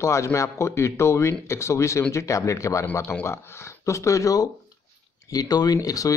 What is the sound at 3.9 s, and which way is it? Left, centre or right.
Speech, left.